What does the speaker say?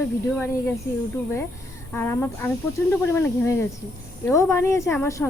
Video বানিয়ে গেছি ইউটিউবে, আর আমি প্রচণ্ড পরিমাণে ঘেমে গেছি। এও বানিয়েছে আমার সঙ্গে।